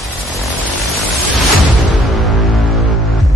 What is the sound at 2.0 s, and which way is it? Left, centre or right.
Music, centre.